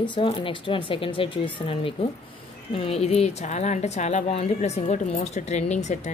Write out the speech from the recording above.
So next one second side చూపిస్తున్నాను మీకు. ఇది చాలా అంటే చాలా బాగుంది. ప్లస్ ఇంకోటి most trending set.